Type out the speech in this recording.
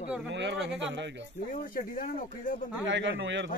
9000 रपेआ थ्होंदा सर अजकल। नेईं, हून छड्डी देना नौकरी दा बंदे। अजकल 9000।